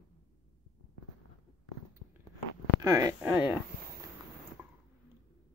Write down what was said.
Alright, oh yeah.